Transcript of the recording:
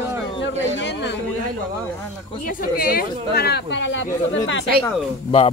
Lo rellenan. ¿Y eso qué es? Para la sopa de papa. Va.